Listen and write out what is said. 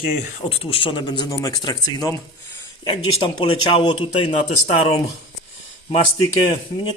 Odtłuszczone benzyną ekstrakcyjną. Jak gdzieś tam poleciało tutaj na tę starą mastykę, mnie.